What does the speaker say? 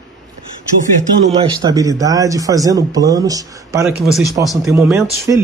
Te ofertando uma estabilidade, fazendo planos para que vocês possam ter momentos felizes.